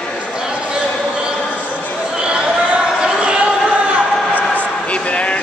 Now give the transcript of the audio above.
Keep it, Aaron.